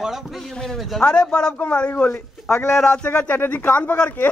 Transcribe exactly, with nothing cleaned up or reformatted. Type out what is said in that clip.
बर्फ नहीं है मेरे में। अरे बर्फ को मारी गोली। अगले राजशेखर चटर्जी कान पकड़ के।